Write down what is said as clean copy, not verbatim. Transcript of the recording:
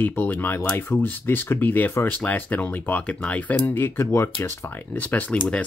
People in my life whose this could be their first, last, and only pocket knife, and it could work just fine, especially with